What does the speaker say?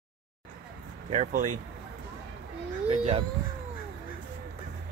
Carefully. Good job.